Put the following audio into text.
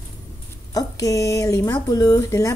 Oke, 58.